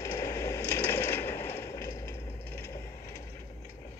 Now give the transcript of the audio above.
(no speech)